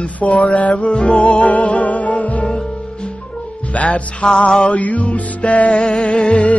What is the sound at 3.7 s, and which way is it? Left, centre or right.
Speech, left.